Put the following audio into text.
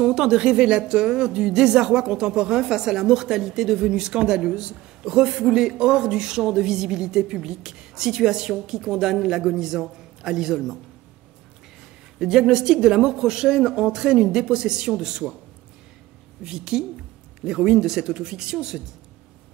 Autant de révélateurs du désarroi contemporain face à la mortalité devenue scandaleuse, refoulée hors du champ de visibilité publique, situation qui condamne l'agonisant à l'isolement. Le diagnostic de la mort prochaine entraîne une dépossession de soi. Vicky, l'héroïne de cette autofiction, se dit: